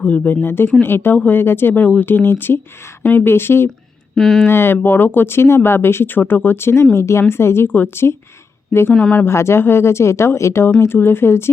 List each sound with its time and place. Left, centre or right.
0.0 s speech: left
0.4 s speech: left
4.1 s speech: centre
4.4 s speech: left
7.7 s speech: left
9.2 s speech: left
10.8 s speech: left